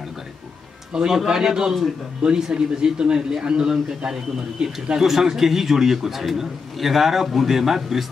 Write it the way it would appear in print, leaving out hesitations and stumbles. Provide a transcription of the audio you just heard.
गरेको। अब यो कार्यदल बनिसकेपछि तपाईहरुले आन्दोलनका कार्यक्रमहरू के फिर्ता त्योसँग केही जोडिएको छैन। 11 बुँदेमा।